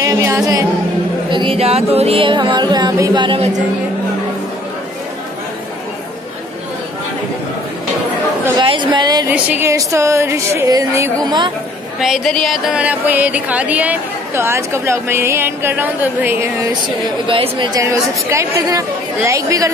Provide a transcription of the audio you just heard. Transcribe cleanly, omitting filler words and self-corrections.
अब यहाँ से, क्योंकि रात हो रही है, हमारे को यहाँ पे ही 12 बजेंगे। तो गाइस मैंने ऋषिकेश तो नहीं घूमा, मैं इधर ही आया तो मैंने आपको ये दिखा दिया है। तो आज का ब्लॉग मैं यहीं एंड कर रहा हूँ। तो गाइस मेरे चैनल को सब्सक्राइब कर देना, लाइक भी कर।